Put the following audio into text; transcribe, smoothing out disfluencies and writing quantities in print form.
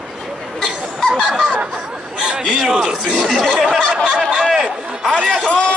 以上だぜ。ありがとう。